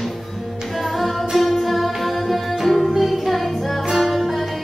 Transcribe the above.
เรากับเธอนั้นไม่เคยจากไป